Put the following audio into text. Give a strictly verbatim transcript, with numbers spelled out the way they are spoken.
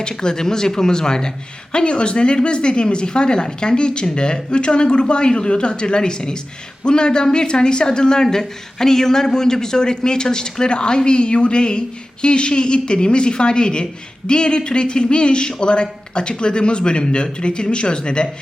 Açıkladığımız yapımız vardı. Hani öznelerimiz dediğimiz ifadeler kendi içinde üç ana gruba ayrılıyordu hatırlar iseniz. Bunlardan bir tanesi adıllardı. Hani yıllar boyunca bize öğretmeye çalıştıkları I, we, you, they, he, she, it dediğimiz ifadeydi. Diğeri türetilmiş olarak açıkladığımız bölümdü. Türetilmiş öznede.